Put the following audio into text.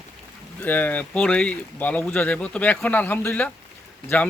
পরেই ভালো বোঝা যাবে। তবে এখন আলহামদুলিল্লাহ জাম।